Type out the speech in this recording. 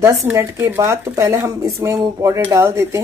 10 minute के बाद तो पहले हम इसमें वो पाउडर डाल देते हैं।